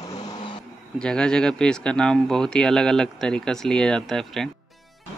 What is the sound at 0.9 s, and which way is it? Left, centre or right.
Speech, centre.